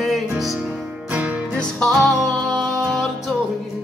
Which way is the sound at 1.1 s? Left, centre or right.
Right.